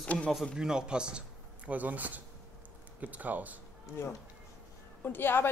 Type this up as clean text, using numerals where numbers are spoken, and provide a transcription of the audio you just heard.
Es unten auf der Bühne auch passt, weil sonst gibt's Chaos. Ja. Und ihr arbeitet